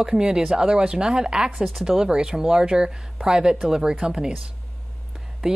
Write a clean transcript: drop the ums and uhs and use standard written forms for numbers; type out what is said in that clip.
Communities that otherwise do not have access to deliveries from larger private delivery companies. The